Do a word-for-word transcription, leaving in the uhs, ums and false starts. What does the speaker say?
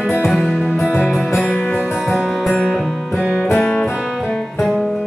(no speech)